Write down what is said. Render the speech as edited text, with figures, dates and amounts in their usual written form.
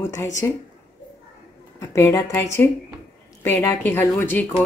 થાય છે, આ પેડા થાય છે. પેડા કે હલવો જે કહો.